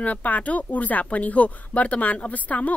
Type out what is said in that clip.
पाटो ऊर्जा पनि हो। वर्तमान अवस्थामा।